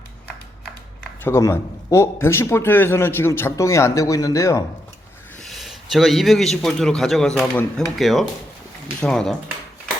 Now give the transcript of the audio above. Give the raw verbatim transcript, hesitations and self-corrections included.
잠깐만. 어? 백십 볼트에서는 지금 작동이 안 되고 있는데요. 제가 이백이십 볼트로 가져가서 한번 해볼게요. 이상하다.